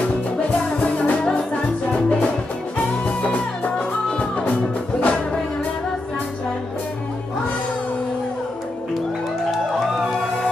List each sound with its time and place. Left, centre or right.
0.7 s music: left